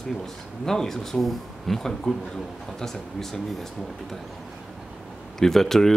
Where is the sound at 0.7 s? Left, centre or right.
Centre.